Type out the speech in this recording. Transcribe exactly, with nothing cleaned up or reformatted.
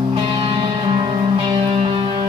(no speech)